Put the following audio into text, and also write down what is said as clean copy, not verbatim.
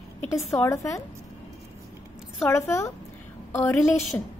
It is sort of a relation.